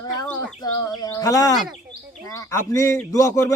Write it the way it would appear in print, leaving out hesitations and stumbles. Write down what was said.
খালা, আপনি দোয়া করবেন।